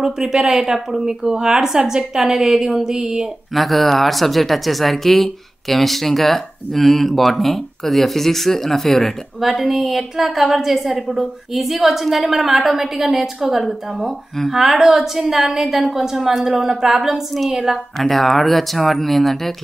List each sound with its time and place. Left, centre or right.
0.0 s speech: centre
3.5 s speech: centre